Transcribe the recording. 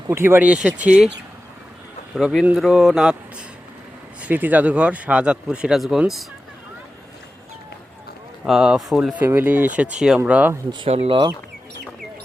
কুঠিবাড়ি এসেছি, রবীন্দ্রনাথ স্মৃতি জাদুঘর, শাহজাদপুর, সিরাজগঞ্জ। ফুল ফ্যামিলি এসেছি আমরা ইনশাল্লাহ।